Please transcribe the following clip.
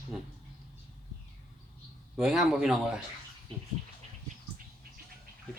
สวยงามบ่พี่น้องวะ